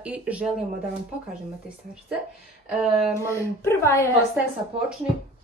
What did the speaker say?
I želimo da vam pokažemo te stvarčice. Molim, Prva je hostesa, počni.